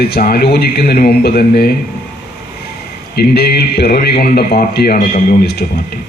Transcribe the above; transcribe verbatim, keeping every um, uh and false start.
ആലോചിക്കുന്നതിന് മുമ്പ് തന്നെ ഇന്ത്യയിൽ പിറവി കൊണ്ട പാർട്ടിയാണ് കമ്മ്യൂണിസ്റ്റ് പാർട്ടി.